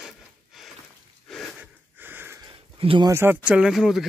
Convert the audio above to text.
जो हमारे साथ चल रहे थे वो।